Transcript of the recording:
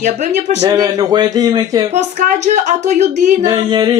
Ja bëjmë një përshëndetje. Neve nuk e di me ke. Po s'ka gjë, ato ju dinë. Ne njeri.